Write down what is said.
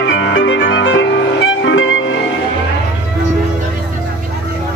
(no speech)